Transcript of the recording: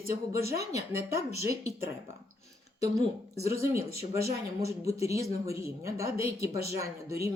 Цього бажання не так вже і треба. Тому зрозуміло, що бажання можуть бути різного рівня, да? Деякі бажання дорівнюють.